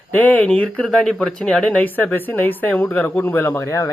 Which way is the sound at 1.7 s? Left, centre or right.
Left.